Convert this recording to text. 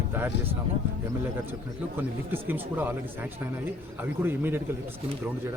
తయారు చేసినాము. ఎమ్మెల్యే గారు చెప్పినట్లు కొన్ని లిఫ్ట్ స్కీమ్స్ కూడా ఆల్రెడీ శాంక్షన్ అయినాయి. అవి కూడా ఇమీడియట్గా lift scheme ground చేయడానికి.